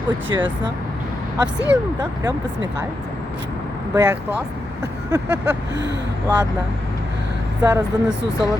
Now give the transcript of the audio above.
От чесно. А всі так прям посміхаються. Бо я класно. Ладно. Зараз донесу солодке.